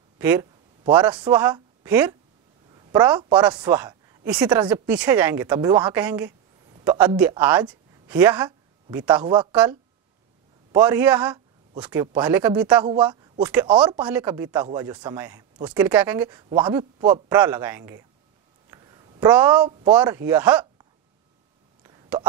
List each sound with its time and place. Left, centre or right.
0.2 s a woman's voice: centre
9.2 s speech: centre
10.7 s a man's voice: centre
18.7 s a sound: centre
19.6 s speech: centre
21.8 s a sound: centre